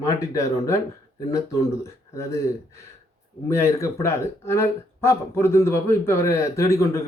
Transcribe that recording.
மாட்டிட்டார் என்றால் என்ன தோன்றுது. அதாவது உண்மையாக இருக்கப்படாது. ஆனால் பார்ப்போம், பொறுத்திருந்து பார்ப்போம். இப்போ அவரை தேடிக்கொண்டிருக்கிற.